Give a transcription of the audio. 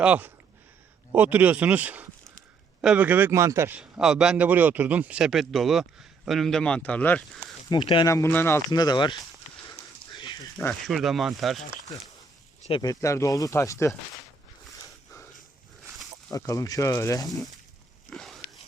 Al. Oturuyorsunuz. Öbek öbek mantar. Al, ben de buraya oturdum. Sepet dolu. Önümde mantarlar. Muhtemelen bunların altında da var. Ha, şurada mantar. Sepetler doldu taştı. Bakalım şöyle.